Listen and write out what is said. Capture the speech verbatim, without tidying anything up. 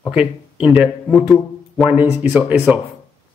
okay, in the motor windings itself.